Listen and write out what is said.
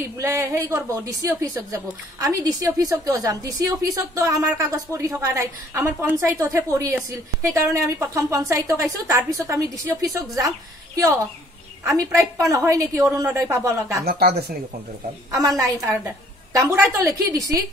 বোলে সেই কৰিব, DC অফিচত যাব। আমি DC অফিচত কিয় যাম? DC অফিচততো আমাৰ কাগজ পৰি থকা নাই, আমাৰ পঞ্চায়ততহে পৰি আছিল। সেইকাৰণে আমি প্ৰথম পঞ্চায়তক আহিছো, তাৰপিছত আমি DC অফিচত যাম। কিয় আমি প্ৰাপ্য নহয় নেকি অৰুণোদয় পাব লগা? আপোনাৰ কাৰ্ড আছে নেকি, কণ্ট্ৰল কাৰ্ড? আমাৰ নাই কাৰ্ড। গামবুঢ়াইতো লিখি দিছি।